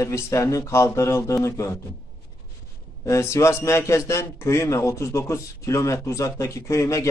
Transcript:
Servislerinin kaldırıldığını gördüm. Sivas merkezden köyüme 39 kilometre uzaktaki köyüme.